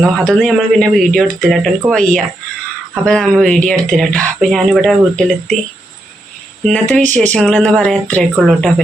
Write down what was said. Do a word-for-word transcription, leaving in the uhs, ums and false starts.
അതൊന്നും നമ്മൾ പിന്നെ വീഡിയോ എടുത്തില്ല കേട്ടോ, എനിക്ക് വയ്യ. അപ്പോൾ നമ്മൾ വീഡിയോ എടുത്തില്ല കേട്ടോ. അപ്പോൾ ഞാനിവിടെ വീട്ടിലെത്തി. ഇന്നത്തെ വിശേഷങ്ങളെന്ന് പറയാൻ അത്രയൊക്കെ ഉള്ളൂ കേട്ടോ.